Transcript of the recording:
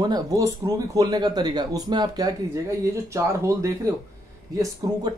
ना, वो स्क्रू भी खोलने का तरीका है। उसमें आप क्या कीजिएगा, ये जो चार होल देख रहे हो, ये स्क्रू को।